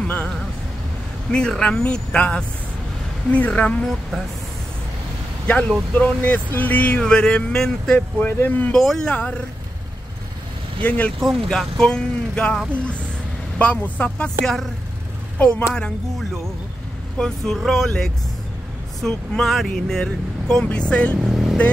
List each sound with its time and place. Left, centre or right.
1.3 s speech: centre
5.9 s speech: left
8.3 s speech: left
8.7 s speech: centre
10.8 s speech: centre
11.1 s speech: centre
13.6 s speech: centre
14.4 s speech: centre
17.2 s speech: centre
21.2 s vehicle: centre